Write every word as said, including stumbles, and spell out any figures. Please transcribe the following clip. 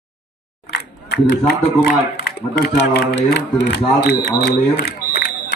திரு சாந்தகுமார் மட்டஸ்டால் அவர்களையும் திரு சாது அவர்களையும்.